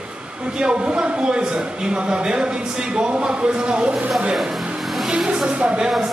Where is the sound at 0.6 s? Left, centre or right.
Right.